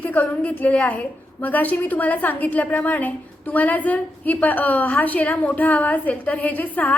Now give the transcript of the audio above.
इथे करून घेतलेले आहे. मगाशी मी तुम्हाला सांगितल्याप्रमाणे तुम्हाला जर हा शेला मोठा हवा असेल तर हे जे 6